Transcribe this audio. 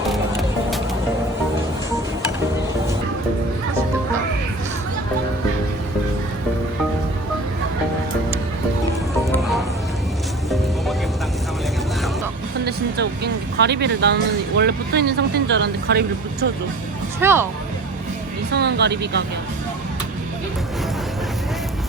맛있겠다. 근데 진짜 웃긴 게 가리비를 나는 원래 붙어있는 상태인 줄 알았는데 가리비를 붙여줘. 최악. 이상한 가리비 가게야.